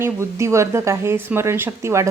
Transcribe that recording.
बुद्धिवर्धक आहे, स्मरणशक्ती वाढ.